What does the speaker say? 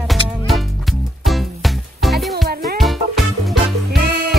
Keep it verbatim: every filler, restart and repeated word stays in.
Ade mau warna? Ih,